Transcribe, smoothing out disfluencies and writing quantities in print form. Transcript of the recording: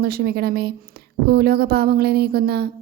ക്ഷമിക്കണമേ. ഭൂലോക പാപങ്ങളെ നീക്കുന്ന.